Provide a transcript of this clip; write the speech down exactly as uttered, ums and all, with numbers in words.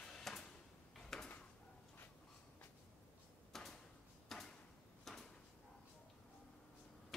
(no speech)